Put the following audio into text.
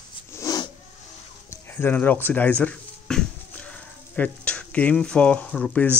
Here's another oxidizer. It came for rupees